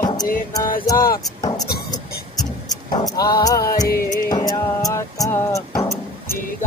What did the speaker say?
नज़ा आए आका।